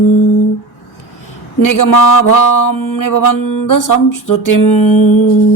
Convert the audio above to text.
నిగమాభాం నిబబంధ సంస్తుతిం.